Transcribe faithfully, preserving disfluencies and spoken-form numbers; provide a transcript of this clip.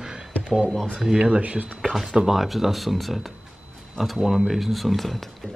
But whilst here, let's just catch the vibes of that sunset. That's one amazing sunset.